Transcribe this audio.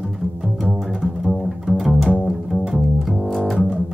(no speech)